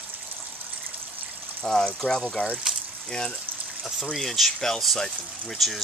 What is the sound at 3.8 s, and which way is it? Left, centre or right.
Speech, centre.